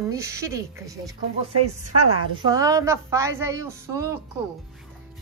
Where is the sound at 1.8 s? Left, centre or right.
Right.